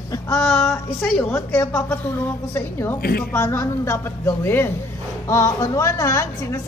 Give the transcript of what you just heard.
Isa yun, kaya papatulungan ko sa inyo kung paano, anong dapat gawin. On one hand, sinasabi